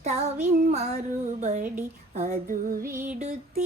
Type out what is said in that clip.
താവിൻ മറുപടി അതു വിടുത്തി.